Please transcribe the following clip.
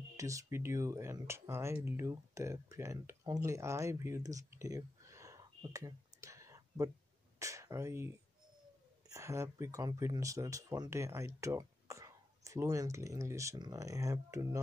This video and I look that and only I view this video. Okay, but I have the confidence that one day I talk fluently English and I have to.